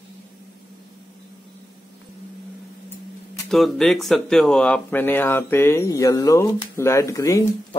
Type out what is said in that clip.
तो देख सकते हो आप, मैंने यहाँ पे yellow, light green.